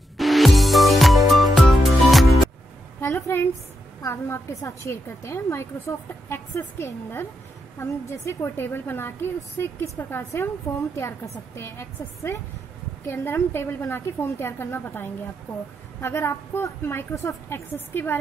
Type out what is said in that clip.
Hello friends, आज हम आपके साथ शेयर करते हैं माइक्रोसॉफ्ट एक्सेस के अंदर हम जैसे कोई टेबल बना के उससे किस प्रकार से हम फॉर्म तैयार कर सकते हैं। एक्सेस से के अंदर हम टेबल बना के फॉर्म तैयार करना बताएंगे आपको। अगर आपको माइक्रोसॉफ्ट एक्सेस के बारे